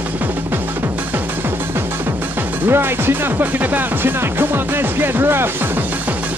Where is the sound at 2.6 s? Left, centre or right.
Right.